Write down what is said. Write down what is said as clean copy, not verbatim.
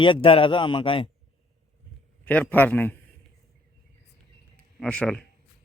એક ધારા તો આમાં કાંઈ ફેરફાર નહીં અસલ.